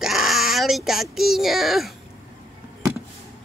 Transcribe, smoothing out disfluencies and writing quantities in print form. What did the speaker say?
Kali kakinya.